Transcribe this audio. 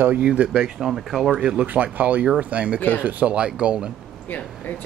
Tell you that based on the color, it looks like polyurethane because it's a light golden. Yeah, it